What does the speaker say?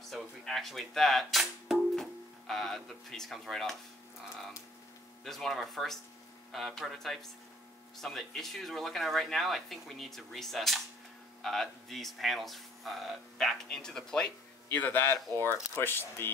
So if we actuate that, the piece comes right off. This is one of our first prototypes. Some of the issues we're looking at right now, I think we need to recess these panels back into the plate. Either that or push the